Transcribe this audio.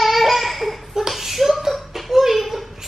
Вот что такое? Вот.